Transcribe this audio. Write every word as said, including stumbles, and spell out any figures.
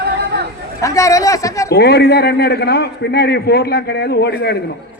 ஓடி தான் ரன் எடுக்கணும். பின்னாடி ஃபோர்லாம் கிடையாது, ஓடி தான் எடுக்கணும்.